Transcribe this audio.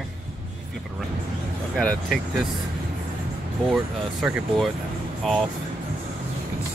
Flip it around. So I've got to take this board, circuit board off. You can